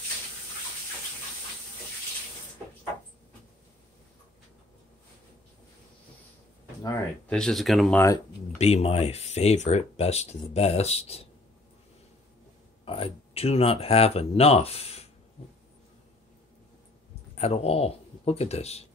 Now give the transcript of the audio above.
All right, this is going to be my favorite, best of the best. I do not have enough at all. Look at this.